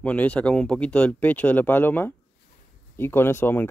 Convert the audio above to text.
Bueno, ahí sacamos un poquito del pecho de la paloma y con eso vamos a